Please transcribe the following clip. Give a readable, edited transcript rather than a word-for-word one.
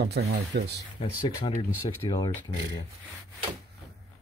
Something like this. That's $660 Canadian.